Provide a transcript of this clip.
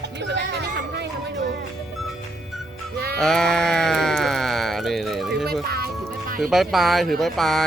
นี่จะได้ทำให้ดู นี่ ถือไปปลายถือไปปลาย ถือปลายปลายถือปลายปลาย